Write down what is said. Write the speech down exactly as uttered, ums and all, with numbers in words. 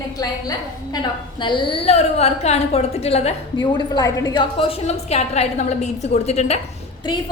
Neck ലൈനിൽ കണ്ടോ, നല്ലൊരു വർക്കാണ് കൊടുത്തിട്ടുള്ളത്. ബ്യൂട്ടിഫുൾ ആയിട്ടുണ്ട്. യോക്ക് പോർഷനിലും സ്കാറ്റർ ആയിട്ട് നമ്മൾ ബീഡ്സ് കൊടുത്തിട്ടുണ്ട്. ത്രീ.